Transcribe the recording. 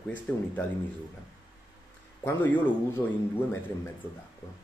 Queste unità di misura. Quando io lo uso in 2,5 metri d'acqua,